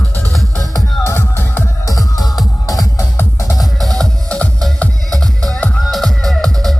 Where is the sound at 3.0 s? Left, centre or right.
Left.